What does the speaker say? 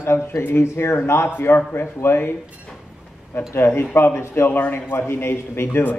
If he's here or not, if you are, Chris, wave. But he's probably still learning what he needs to be doing.